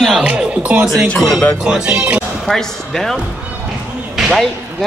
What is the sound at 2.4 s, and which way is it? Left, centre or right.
Speech, centre.